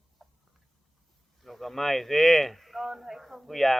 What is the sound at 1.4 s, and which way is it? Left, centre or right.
Speech, centre.